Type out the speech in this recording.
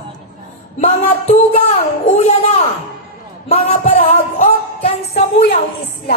Mga tugang, uya na, mga parahag-ot kan samuyang isla.